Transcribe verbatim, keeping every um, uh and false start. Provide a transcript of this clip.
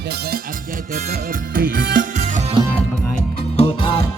T T M J T T M P. Mangai mangai.